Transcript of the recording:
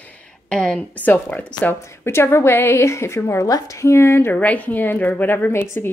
And so forth. So whichever way, if you're more left hand or right hand or whatever makes it